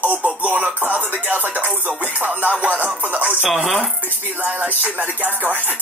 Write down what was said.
Oboe, blowing up clouds of the gas like the ozone. We clout 9-1 up from the ocean. Bitch be lying like shit, Madagascar.